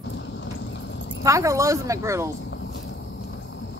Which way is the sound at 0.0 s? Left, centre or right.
Left.